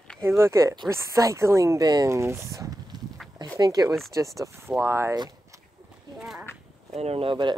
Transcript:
Hey, look at recycling bins. I think it was just a fly. Yeah. I don't know, but it